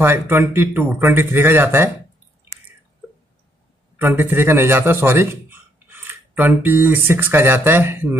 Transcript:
22, 23 का जाता है, 23 का नहीं जाता, सॉरी 26 का जाता है।